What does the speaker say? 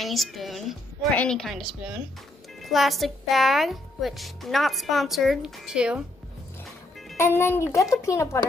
Spoon, or any kind of spoon. Plastic bag, which not sponsored too. And then you get the peanut butter.